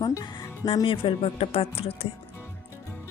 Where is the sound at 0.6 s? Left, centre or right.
Left.